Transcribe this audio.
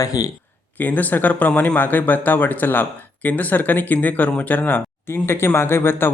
आहे. केंद्र सरकारप्रमाणे महागाई भत्ता वाढीचा लाभ. केंद्र सरकारने केंद्रीय कर्मचाऱ्यांना 3% महागाई भत्ता.